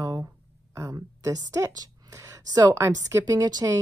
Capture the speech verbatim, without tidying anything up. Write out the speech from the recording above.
Um, this stitch. So I'm skipping a chain.